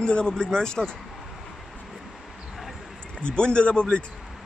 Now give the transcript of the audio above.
Bundesrepublik Neustadt. Die Bundesrepublik.